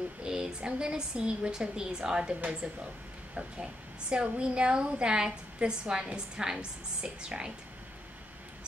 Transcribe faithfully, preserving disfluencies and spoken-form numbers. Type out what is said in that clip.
Is I'm gonna see which of these are divisible. Okay, so we know that this one is times six, right?